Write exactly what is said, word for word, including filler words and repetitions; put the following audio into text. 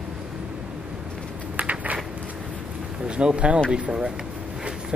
There's no penalty for